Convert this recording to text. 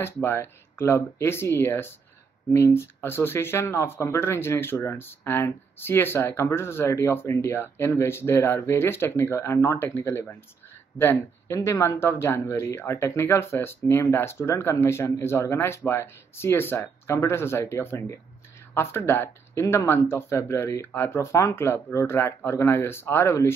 By Club ACES, means Association of Computer Engineering Students, and CSI, Computer Society of India, in which there are various technical and non-technical events. Then, in the month of January, our technical fest named as Student Convention is organized by CSI, Computer Society of India. After that, in the month of February, our profound club Rotaract organizes Our Evolution.